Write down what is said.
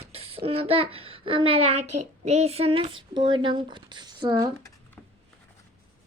Kutusunu da merak ettiyseniz buyurun kutusu.